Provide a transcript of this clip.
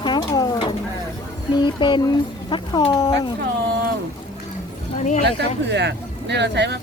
พร้าวอ่อน มีเป็นฟักทอง ฟักทอง อันนี้อะไร แล้วก็ คะ เผือกนี่เราใช้มะ